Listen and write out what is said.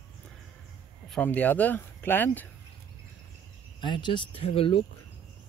From the other plant, I just have a look.